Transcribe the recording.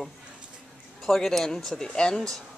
Plug it in to the end.